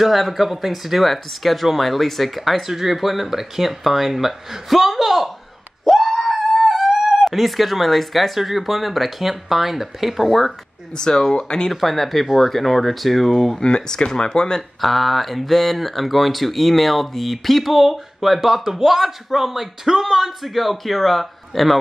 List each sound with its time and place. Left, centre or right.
0.0 s speech: centre
2.6 s speech: centre
5.9 s screaming: centre
6.6 s speech: centre
11.0 s speech: centre
11.7 s speech: centre
13.6 s speech: left
14.8 s speech: centre